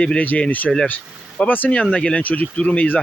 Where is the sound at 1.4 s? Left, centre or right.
Left.